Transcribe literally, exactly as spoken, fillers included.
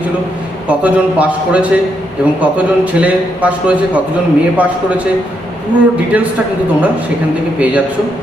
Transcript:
কতজন পাশ করেছে এবং কতজন ছেলে পাশ করেছে, কতজন মেয়ে পাশ করেছে, পুরো ডিটেলসটা কিন্তু তোমরা সেখান থেকে পেয়ে যাচ্ছ।